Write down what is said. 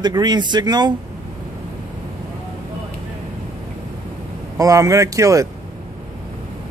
The green signal? Hold on, I'm gonna kill it.